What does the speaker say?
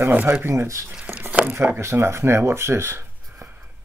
And I'm hoping that's in focus enough. Now watch this.